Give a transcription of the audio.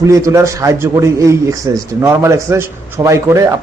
ফুলিয়ে তোলার সাহায্য করে এই এক্সারসাইজটি। নর্মাল এক্সারসাইজ সবাই করে।